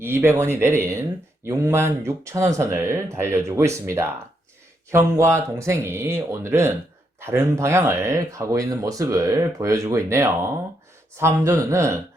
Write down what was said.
200원이 내린 66,000원 선을 달려주고 있습니다. 형과 동생이 오늘은 다른 방향을 가고 있는 모습을 보여주고 있네요. 삼전우는